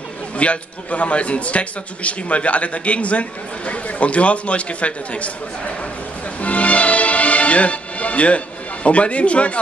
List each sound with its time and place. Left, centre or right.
0.4 s a man's voice: left
6.4 s music: left
8.8 s a man's voice: left